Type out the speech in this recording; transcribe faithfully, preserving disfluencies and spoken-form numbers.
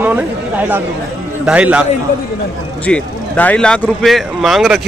उन्होंने? ढाई लाख रुपए। ढाई लाख जी, ढाई लाख रुपए मांग रखी।